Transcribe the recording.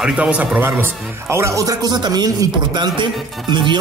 Ahorita vamos a probarlos. Ahora, otra cosa también importante, me dieron